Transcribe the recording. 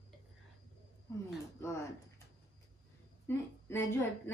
Oh my God. Najua.